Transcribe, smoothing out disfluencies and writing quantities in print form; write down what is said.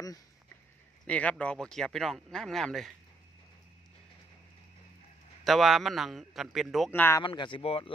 นี่ครับ ดอกบักเขียบพี่น้อง งามๆ เลย แต่ว่ามันหังคันเป็นดกงามันก็สิบ่